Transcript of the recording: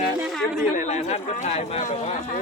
FC หลาย ๆ ท่านก็ทายมาแบบว่า